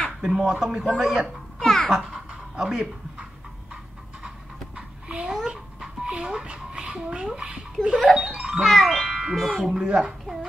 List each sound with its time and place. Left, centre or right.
0.2 s speech: centre
1.6 s music: centre
2.0 s speech: centre
4.7 s a sound: centre
5.5 s dog: centre
7.3 s a child's voice: centre
8.5 s a child's voice: centre
9.7 s speech: centre